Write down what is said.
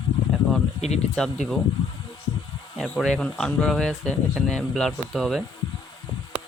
এখন এডিটে চাপ দিব। এরপরে এখন আনব্লার হয়ে আছে, এখানে ব্লার করতে হবে।